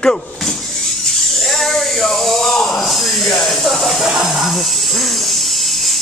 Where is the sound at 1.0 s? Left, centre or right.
Centre.